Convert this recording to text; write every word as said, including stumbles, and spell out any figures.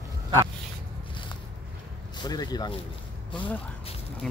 วันนี้ได้กี่ลังอยู่